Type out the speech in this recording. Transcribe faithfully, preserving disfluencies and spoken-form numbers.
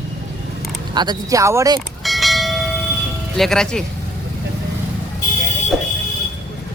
आता तिची आवड आहे लेकराची.